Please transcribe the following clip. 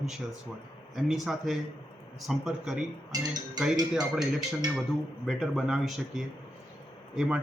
Officials હોય એમની સાથે સંપર્ક કરી અને કઈ રીતે આપણે ઇલેક્શનને વધુ બેટર બનાવી શકીએ એ માટે.